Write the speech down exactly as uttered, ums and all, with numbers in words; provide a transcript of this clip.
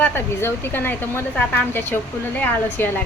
आता भिजवती का नाही तर मलाच आता आमच्या शेपूला लय आळस यायला.